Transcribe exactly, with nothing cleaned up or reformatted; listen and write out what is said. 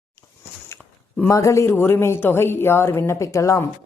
மகளிர் உரிமை தொகை யார் விண்ணப்பிக்கலாம்?